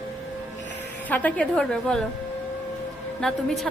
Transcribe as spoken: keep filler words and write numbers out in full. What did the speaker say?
ছাতা কে ধরবে বলো না তুমি?